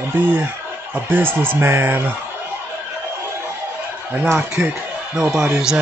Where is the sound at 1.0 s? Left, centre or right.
Right.